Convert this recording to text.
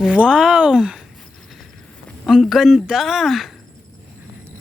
Wow! Ang ganda!